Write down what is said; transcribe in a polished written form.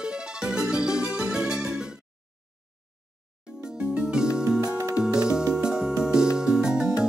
(no speech)